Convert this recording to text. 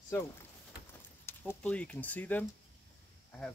So hopefully you can see them. I have